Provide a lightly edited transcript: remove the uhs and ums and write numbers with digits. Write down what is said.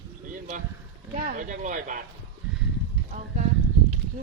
ได้ยินบ่ จ้า เอาจัก100 บาท เอาก็